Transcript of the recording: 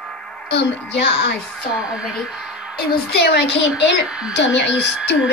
Yeah, I saw already. It was there when I came in, dummy. Are you stupid?